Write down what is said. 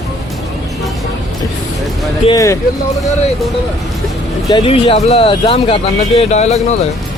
ते त्या दिवशी आपला जाम खाताना ते डायलॉग नव्हता का?